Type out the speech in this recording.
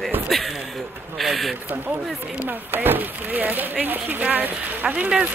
Always in my face. So yeah, thank you guys. I think there's